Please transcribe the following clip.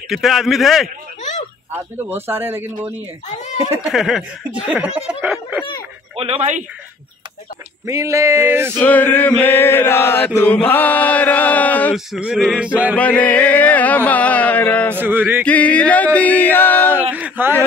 कितने आदमी थे? आदमी तो बहुत सारे हैं लेकिन वो नहीं है। ओ लो भाई। मिले सुर मेरा तुम्हारा, सुर बने हमारा, सुर की नदियाँ।